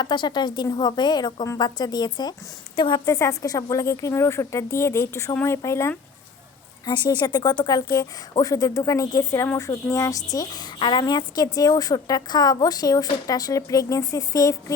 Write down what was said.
27-28 দিন হবে এরকম বাচ্চা দিয়েছে। তো ভাবতেছি আজকে সবগুলোকে ক্রিমের ওষুধটা দিয়ে দিই, একটু সময় পাইলাম। আর সেই সাথে গতকালকে ওষুধের দোকানে গিয়েছিলাম, ওষুধ নিয়ে আসছি। আর আমি আজকে যে ওষুধটা খাওয়াবো সেই ওষুধটা আসলে প্রেগনেন্সি সেফ।